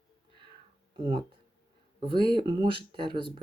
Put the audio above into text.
От. Ви можете розбирати.